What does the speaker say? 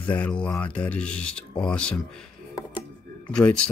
That a lot. That is just awesome. Great stuff.